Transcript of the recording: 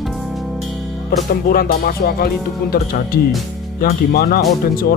Pertempuran tak masuk akal itu pun terjadi, yang dimana Oden.